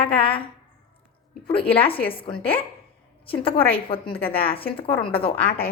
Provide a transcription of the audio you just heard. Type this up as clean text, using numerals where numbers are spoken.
అలాగా ఇప్పుడు ఇలా చేసుకుంటే చింతకూర అయిపోతుంది కదా, చింతకూర ఉండదు ఆ టైం.